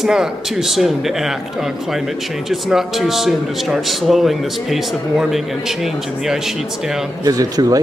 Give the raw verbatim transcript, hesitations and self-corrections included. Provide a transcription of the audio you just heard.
It's not too soon to act on climate change. It's not too soon to start slowing this pace of warming and change in the ice sheets down. Is it too late?